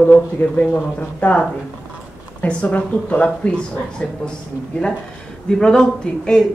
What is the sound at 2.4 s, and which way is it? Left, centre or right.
Speech, left.